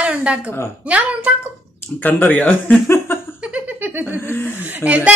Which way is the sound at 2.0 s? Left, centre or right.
Left.